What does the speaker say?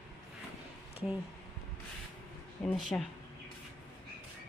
Okay. Yan na siya.